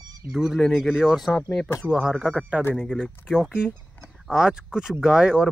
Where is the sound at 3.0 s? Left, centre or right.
Centre.